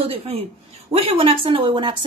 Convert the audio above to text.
xun yihiin, wixii wanaagsanna way wanaagsan.